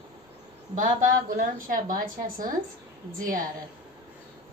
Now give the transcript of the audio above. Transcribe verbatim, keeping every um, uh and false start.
بابا غلام شاہ بادشاہ سٕنٛز زِیارت۔